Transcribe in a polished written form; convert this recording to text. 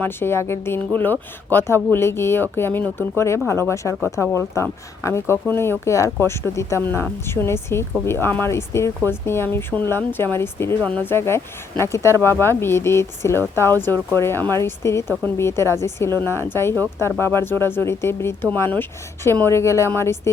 আমার সেই আগের দিনগুলো কথা ভুলে গিয়ে ওকে আমি নতুন করে ভালোবাসার কথা বলতাম। আমি কখনোই ওকে আর কষ্ট দিতাম না। শুনেছি কবি আমার স্ত্রীর খোঁজ নিয়ে আমি শুনলাম যে আমার স্ত্রীর অন্য জায়গায় নাকি তার বাবা বিয়ে দিয়েছিল, তাও জোর করে। আমার স্ত্রী তখন বিয়েতে রাজি ছিল না। যাই হোক, তার বাবার জোরাজোরিতে, বৃদ্ধ মানুষ, সে মরে গেলে আমার স্ত্রী।